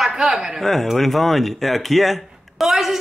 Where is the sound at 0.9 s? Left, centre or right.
Centre.